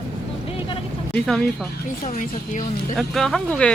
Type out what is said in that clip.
미사 미사. 미사 미사 귀여운데? 약간 한국의.